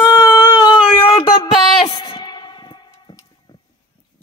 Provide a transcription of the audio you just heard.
You're the best!